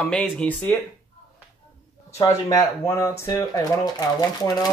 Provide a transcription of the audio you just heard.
Amazing. Can you see it? Charging mat 102, 1.0.